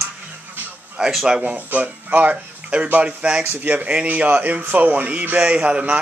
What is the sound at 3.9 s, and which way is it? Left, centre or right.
A man's voice, right.